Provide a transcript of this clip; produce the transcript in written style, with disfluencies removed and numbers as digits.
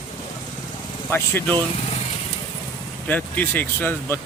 502 33 61.